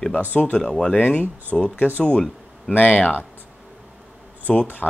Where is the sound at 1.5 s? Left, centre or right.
Left.